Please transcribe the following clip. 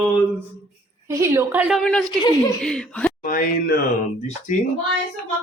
এই লোকাল ডমিনোজটা কি? Fine, this thing.